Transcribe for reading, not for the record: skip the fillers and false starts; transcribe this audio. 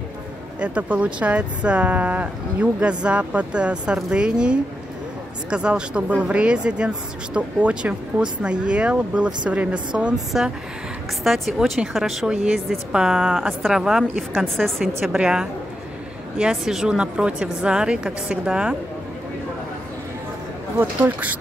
Это получается юго-запад Сардинии. Сказал, что был в Резиденс, что очень вкусно ел, было все время солнце. Кстати, очень хорошо ездить по островам и в конце сентября. Я сижу напротив Зары, как всегда. Вот только что.